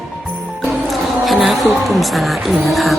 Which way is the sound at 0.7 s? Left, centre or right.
Centre.